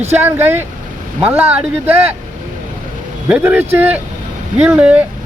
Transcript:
విషయానికై మళ్ళా అడిగితే బెదిరించి వీళ్ళని.